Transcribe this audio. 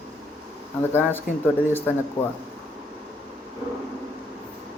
అందుకని స్కిన్ తోటి తీస్తాను ఎక్కువ.